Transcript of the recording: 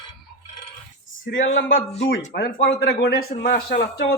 Serial number 2 ভাইজান, পরবর্তীতে গনে আসছেন মাশাআল্লাহ।